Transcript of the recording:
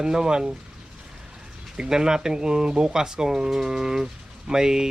Naman, tignan natin kung bukas kung may